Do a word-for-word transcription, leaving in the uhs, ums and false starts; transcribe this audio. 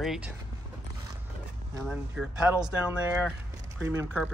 Great. And then your pedals down there, premium carpet.